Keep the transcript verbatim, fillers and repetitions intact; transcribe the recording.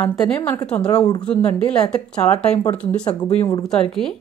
అంతనే మనకి తొందరగా ఉడుకుతుందండి, లేకపోతే చాలా టైం పడుతుంది సగ్గుబియ్యం ఉడుకుతానికి.